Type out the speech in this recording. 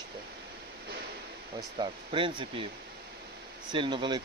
Ось так. В принципі, сильно великого.